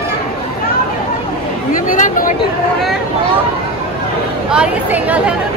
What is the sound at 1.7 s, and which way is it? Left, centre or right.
Speech, left.